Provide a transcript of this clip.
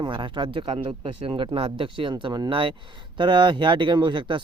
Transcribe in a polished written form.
महाराष्ट्र राज्य कांदा उत्पादक संघटना अध्यक्ष यांचं म्हणणं आहे. तर ह्या ठिकाणी बघू शकता.